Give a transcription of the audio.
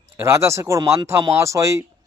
রাজাশেখর মান্থা মহাশয়।